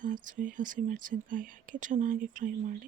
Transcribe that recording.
ಸಾಸಿವೆ, ಹಸಿಮೆಣಸಿನ್ಕಾಯಿ ಹಾಕಿ ಚೆನ್ನಾಗಿ ಫ್ರೈ ಮಾಡಿ.